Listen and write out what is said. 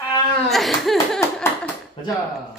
가자.